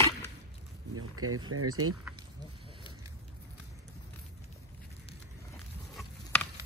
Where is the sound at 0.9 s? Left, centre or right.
Right.